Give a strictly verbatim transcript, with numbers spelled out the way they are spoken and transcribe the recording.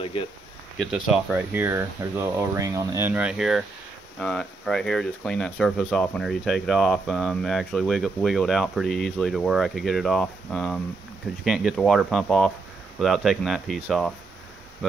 Get, get this off right here. There's a little O-ring on the end right here. Uh, right here, just clean that surface off whenever you take it off. Um, it actually wiggle, wiggled out pretty easily to where I could get it off, um, 'cause you can't get the water pump off without taking that piece off.